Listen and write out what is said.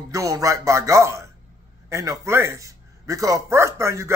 Doing right by God and the flesh. Because first thing you got